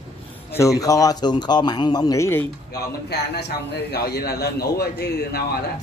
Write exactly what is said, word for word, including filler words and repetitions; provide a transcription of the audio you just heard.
Sườn kho, sườn kho mặn mà ông nghĩ đi. Rồi Minh Kha nó xong rồi vậy là lên ngủ chứ no rồi đó.